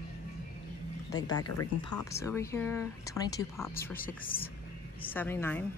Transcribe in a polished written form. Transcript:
Big bag of ring pops over here. 22 pops for $6.79.